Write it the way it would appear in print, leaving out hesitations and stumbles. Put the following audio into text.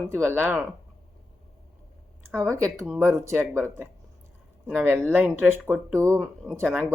ಅಂತೀವಲ್ಲ, ಆವಾಗ ತುಂಬ ರುಚಿಯಾಗಿ ಬರುತ್ತೆ. ನಾವೆಲ್ಲ ಇಂಟ್ರೆಸ್ಟ್ ಕೊಟ್ಟು ಚೆನ್ನಾಗಿ.